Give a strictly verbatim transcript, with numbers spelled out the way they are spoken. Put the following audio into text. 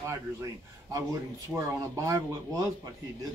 Hydrazine. I wouldn't swear on a Bible it was, but he did.